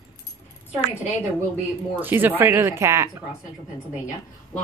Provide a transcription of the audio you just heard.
Starting today, there will be more sobriety She's afraid of the cat. checkpoints across central Pennsylvania.